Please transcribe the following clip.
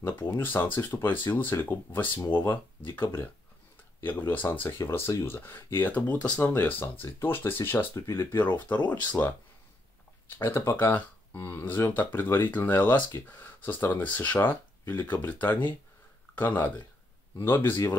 Напомню, санкции вступают в силу целиком 8 декабря. Я говорю о санкциях Евросоюза. И это будут основные санкции. То, что сейчас вступили 1-2 числа, это пока, назовем так, предварительные ласки со стороны США, Великобритании, Канады. Но без Евросоюза.